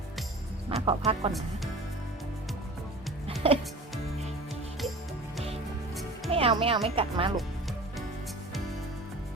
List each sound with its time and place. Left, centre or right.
0.7 s speech: right
1.3 s speech: centre
3.4 s music: right
5.9 s music: centre
6.3 s speech: right